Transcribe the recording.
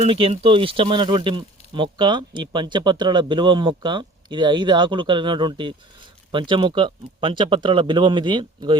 ఎంతో ఇష్టమైనటువంటి మొక్క ఈ పంచపత్రాల బిల్వం మొక్క. ఇది 5 ఆకులు కలిగినటువంటి పంచపత్రాల బిల్వం ఇది.